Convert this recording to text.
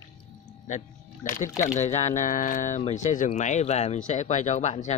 Để tiết kiệm thời gian mình sẽ dừng máy và mình sẽ quay cho các bạn xem.